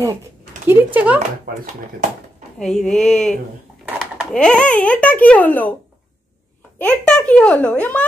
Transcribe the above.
কি দিচ্ছে গো? এই রে, এটা কি হলো? এটা কি হলো? এ মা।